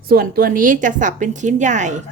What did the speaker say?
ส่วนตัวนี้จะสับเป็นชิ้นใหญ่